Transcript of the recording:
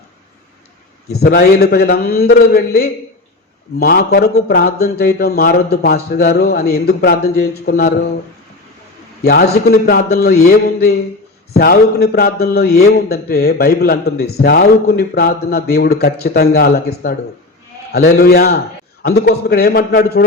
ఇశ్రాయేలు ప్రజలందరూ వెళ్ళి మా కొరకు ప్రార్థన చేయటం మారొద్దు పాస్టర్ గారు అని ఎందుకు ప్రార్థన చేయించుకున్నారు? యాజకుని ప్రార్థనలో ఏముంది? సేవకుని ప్రార్థనలో ఏముందంటే బైబిల్ అంటుంది, సేవకుని ప్రార్థన దేవుడు ఖచ్చితంగా ఆలకిస్తాడు. హల్లెలూయా. అందుకోసం ఇక్కడ ఏమంటున్నాడు చూడండి.